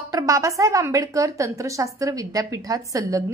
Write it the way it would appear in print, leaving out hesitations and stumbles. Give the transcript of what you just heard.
Doctor Babasaheb Ambedkar तंत्रशास्त्र विद्यापीठात संलग्नित.